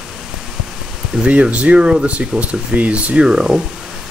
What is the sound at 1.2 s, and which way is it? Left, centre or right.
Speech, right.